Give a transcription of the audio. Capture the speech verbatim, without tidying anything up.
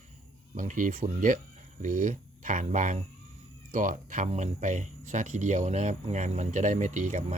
บางทีฝุ่นเยอะหรือฐานบาง ก็ทำมันไปซะทีเดียวนะครับ งานมันจะได้ไม่ตีกลับมา